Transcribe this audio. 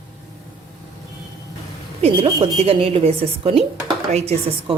ఇందులో కొద్దిగా నీళ్లు వేసేసుకొని ఫ్రై చేసేసుకోవాలి.